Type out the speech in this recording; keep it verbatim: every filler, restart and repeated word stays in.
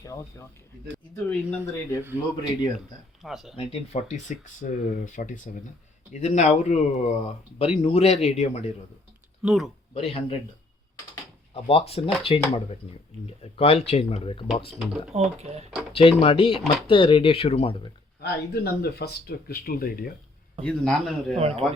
Okay okay ಇದು ಇದು ಇನ್ನೊಂದು radio, globe radio ಅಂತ. ಹಾಂ sir. Nineteen forty six forty seven. ಇದನ್ನು ಅವರು ಬರೀ ನೂರೇ ರೇಡಿಯೋ ಮಾಡಿರೋದು. ನೂರು? ಬರೀ ಹಂಡ್ರೆಡ್. ಆ ಬಾಕ್ಸನ್ನು ಚೇಂಜ್ ಮಾಡ್ಬೇಕು ನೀವು ಹಿಂಗೆ, ಕಾಯಿಲ್ ಚೇಂಜ್ ಮಾಡಬೇಕು ಬಾಕ್ಸ್ನಿಂದ. ಓಕೆ. ಚೇಂಜ್ ಮಾಡಿ ಮತ್ತೆ ರೇಡಿಯೋ ಶುರು ಮಾಡಬೇಕು. ಹಾಂ, ಇದು ನಂದು first crystal radio. ಇದು ನಾನು ಅವಾಗ.